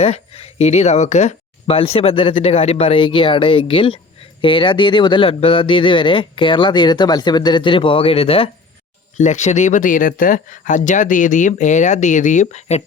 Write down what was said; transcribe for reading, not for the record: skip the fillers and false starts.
ഇനി നമുക്ക് മത്സ്യബന്ധനത്തിന്റെ കാര്യം പറയുകയാണ് എങ്കിൽ 7-ാം തീയതി മുതൽ 9-ാം തീയതി വരെ കേരള തീരത്ത് മത്സ്യബന്ധനത്തിന് പോകരുത്. ലക്ഷദ്വീപ് തീരത്ത് 5-ാം തീയതിയും 7-ാം തീയതിയും.